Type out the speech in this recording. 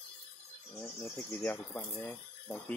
Đấy, nếu thích video thì các bạn sẽ đăng ký.